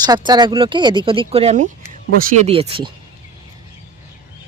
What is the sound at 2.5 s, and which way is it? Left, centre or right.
Speech, right.